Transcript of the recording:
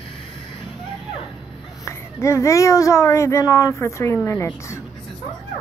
The video's already been on for 3 minutes.